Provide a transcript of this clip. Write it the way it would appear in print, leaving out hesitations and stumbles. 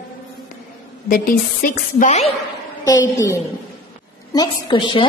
That is 6 by 18. Next question.